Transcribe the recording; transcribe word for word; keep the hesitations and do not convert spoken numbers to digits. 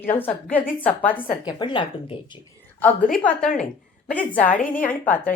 लावून सगळी अगदी चपातीसारखी आपण लाटून घ्यायची. अगदी पातळ नाही, म्हणजे जाडी नाही आणि पातळ.